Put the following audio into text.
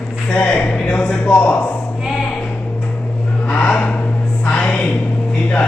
Sec, এটা হচ্ছে cos। হ্যাঁ। আর sin theta.